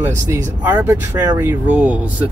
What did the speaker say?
These arbitrary rules that